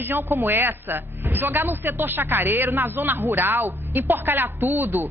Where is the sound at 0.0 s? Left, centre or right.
Right.